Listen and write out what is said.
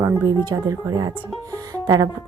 Baby যাদের ঘরে আছে তারা।